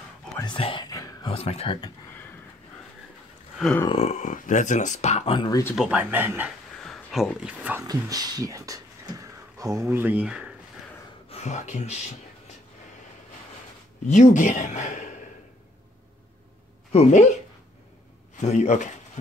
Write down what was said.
What is that? Oh, it's my curtain. That's in a spot unreachable by men. Holy fucking shit. Holy fucking shit. You get him. Who, me? No, you, okay.